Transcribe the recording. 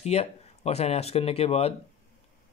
किया और साइनैप्स करने के बाद।